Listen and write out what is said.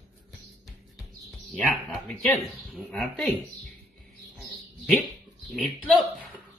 Yan, mga kitchen, ang ating beef meatloaf.